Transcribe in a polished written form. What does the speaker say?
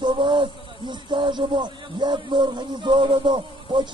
До вас і скажемо, як ми організовано.